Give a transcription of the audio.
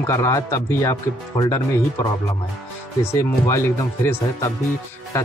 कर रहा है तब भी आपके फोल्डर में ही प्रॉब्लम है। जैसे मोबाइल एकदम फ्रेश है तब भी टच।